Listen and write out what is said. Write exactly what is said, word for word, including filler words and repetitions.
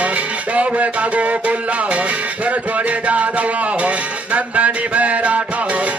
दोवे का गोकुल छोड़ छोड़े जादव नंदनी बैराठ।